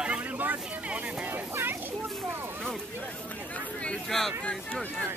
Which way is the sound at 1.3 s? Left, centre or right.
Right.